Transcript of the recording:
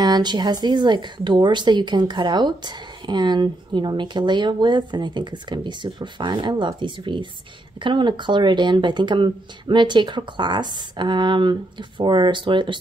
And she has these like doors that you can cut out and, you know, make a layout with, and I think it's gonna be super fun. I love these wreaths. I kind of want to color it in, but I think I'm gonna take her class for